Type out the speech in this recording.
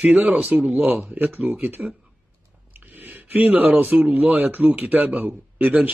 فينا رسول الله يتلو كتابه، فينا رسول الله يتلو كتابه. إذا.